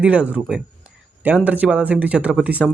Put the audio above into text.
1500 रुपये. त्यानंतरची बाजार समिती छत्रपती.